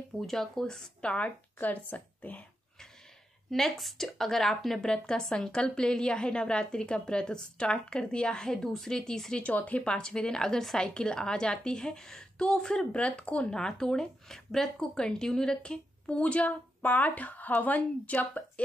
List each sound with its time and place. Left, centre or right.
0.2 s speech: centre; by 2.4 s left
3.4 s speech: centre
9.4 s speech: left
9.8 s speech: centre
13.5 s speech: centre; by 18.4 s left